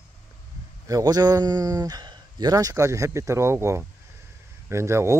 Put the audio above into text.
예, 오전 11시까지 햇빛 들어오고 이제 오후.